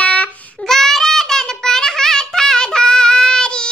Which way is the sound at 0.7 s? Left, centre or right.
Centre.